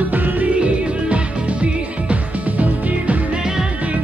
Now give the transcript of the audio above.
Believe life can be so demanding.